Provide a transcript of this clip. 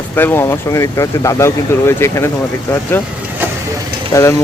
এবং আমার সঙ্গে দেখতে পাচ্ছ দাদাও কিন্তু রয়েছে এখানে, তোমরা দেখতে পাচ্ছ দাদার।